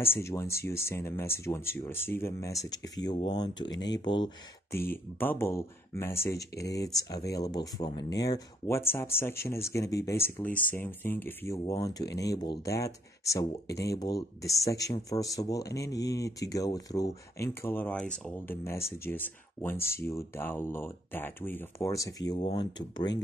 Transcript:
Message, once you send a message, once you receive a message. If you want to enable the bubble message, it is available from in there. WhatsApp section is going to be basically same thing. If you want to enable that, so enable this section first of all, and then you need to go through and colorize all the messages once you download that week. Of course, if you want to bring